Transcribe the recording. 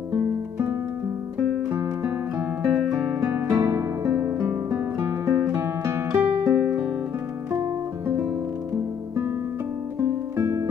(no speech)